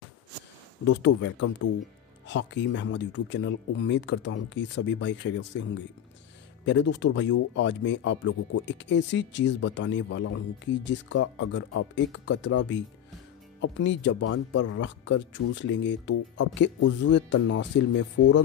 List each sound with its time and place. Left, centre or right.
0.8 s speech: left